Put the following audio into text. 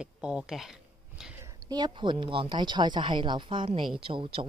直播嘅。呢一盤皇帝菜就係留返嚟做早。